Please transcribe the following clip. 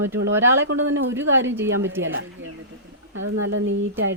പറ്റുള്ളൂ. ഒരാളെ കൊണ്ട് തന്നെ ഒരു കാര്യം ചെയ്യാൻ പറ്റിയല്ല. അത് നല്ല നീറ്റായിട്ട്.